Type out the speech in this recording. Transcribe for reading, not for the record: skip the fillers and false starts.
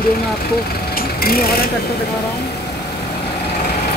Video में आपको new Holland tractor दिखा रहा हूँ।